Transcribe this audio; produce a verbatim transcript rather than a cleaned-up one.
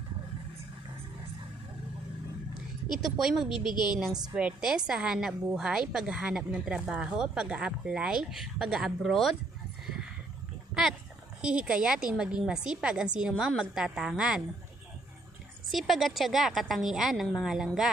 Ito po ay magbibigay ng swerte sa hanap buhay, paghahanap ng trabaho, pag-a-apply, pag-a-abroad, at hihikayatin maging masipag ang sinumang magtatangan. Sipag at tiyaga, katangian ng mga langgam.